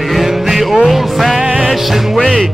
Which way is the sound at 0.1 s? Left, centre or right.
Centre.